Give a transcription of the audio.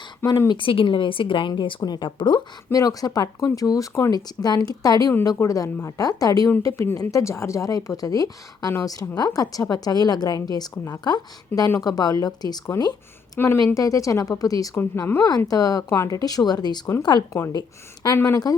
మనం మిక్సీ గిన్నెలో వేసి గ్రైండ్ చేసుకునేటప్పుడు మీరు ఒకసారి పట్టుకొని చూసుకోండి, దానికి తడి ఉండకూడదు అనమాట. తడి ఉంటే పిండి అంతా జారు జారు అయిపోతుంది అనవసరంగా. కచ్చా పచ్చాగా ఇలా గ్రైండ్ చేసుకున్నాక దాన్ని ఒక బౌల్లోకి తీసుకొని మనం ఎంతైతే శనగపప్పు తీసుకుంటున్నామో అంత క్వాంటిటీ షుగర్ తీసుకొని కలుపుకోండి. అండ్ మనకు అది